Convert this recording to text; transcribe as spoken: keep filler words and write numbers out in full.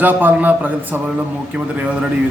ప్రజాపాలన ప్రగతి సభలో ముఖ్యమంత్రి రేవంత్ రెడ్డి.